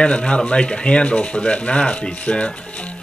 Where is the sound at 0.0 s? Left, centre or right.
Left.